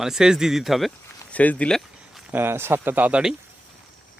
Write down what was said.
মানে সেচ দিয়ে দিতে হবে। সেচ দিলে সারটা তাড়াতাড়ি।